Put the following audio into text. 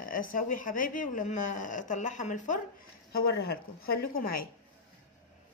أسوي حبايبي، ولما اطلعها من الفرن هوريها لكم، خليكم معايا.